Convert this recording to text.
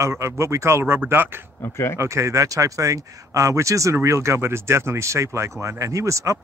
What we call a rubber duck. Okay. Okay, that type thing, which isn't a real gun, but it's definitely shaped like one. And he was up